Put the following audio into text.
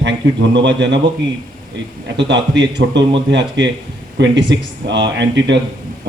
Thank you, ধন্যবাদ জানাবো কি এত তাড়াতাড়ি এক ছোট্টর মধ্যে আজকে 26 অ্যান্টি ড্রাগ।